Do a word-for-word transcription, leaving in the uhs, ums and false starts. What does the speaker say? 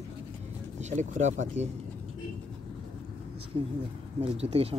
ये साले खुरापाती है। इसकी मेरे जूते के सामने।